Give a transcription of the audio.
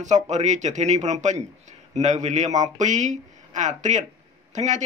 សុខរាជធានីភ្នំពេញ នៅវេលាម៉ោង2អាធ្រាត្រថ្ងៃទី